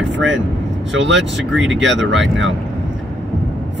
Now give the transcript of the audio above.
Friend. So let's agree together right now.